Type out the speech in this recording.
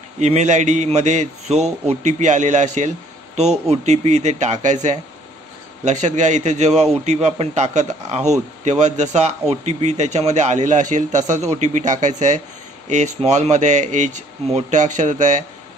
Email IDमध्ये जो OTP आलेला असेल तो OTP इथे टाकायचा आहे. लक्षात घ्या, इथे जेव्हा OTP आपण टाकत आहोत तेव्हा जसा OTP त्याच्यामध्ये आलेला असेल तसाच OTP टाकायचा आहे. ए स्मॉलमध्ये आहे, एच मोठ्या अक्षरात आहे.